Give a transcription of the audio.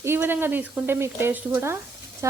ఈ విధంగా తీసుకుంటే మీకు టేస్ట్ కూడా.